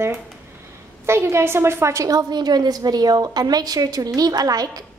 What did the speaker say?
Thank you guys so much for watching. Hopefully you enjoyed this video, and make sure to leave a like.